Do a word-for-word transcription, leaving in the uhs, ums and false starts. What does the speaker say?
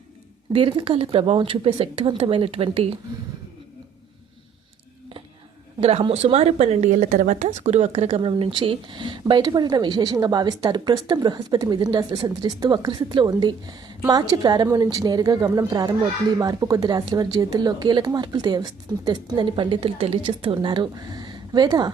దీర్ఘకాల ప్రభావం చూపే శక్తివంతమైనటువంటి గ్రహము. సుమారు పన్నెండు ఏళ్ల తర్వాత గురు వక్రగమనం నుంచి బయటపడడం విశేషంగా భావిస్తారు. ప్రస్తుతం బృహస్పతి మిథున రాశిలో సంచరిస్తూ వక్రస్థితిలో ఉంది. మార్చి ప్రారంభం నుంచి నేరుగా గమనం ప్రారంభమవుతుంది. ఈ మార్పు కొద్ది రాశుల వారి జీవితంలో కీలక మార్పులు తెస్తుందని పండితులు తెలియజేస్తూ ఉన్నారు. వేద.